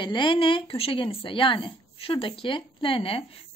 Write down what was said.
LN köşegen ise, yani şuradaki LN.